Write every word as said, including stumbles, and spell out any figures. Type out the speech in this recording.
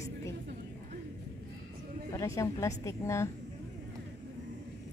Plastic. Para siyang plastic na.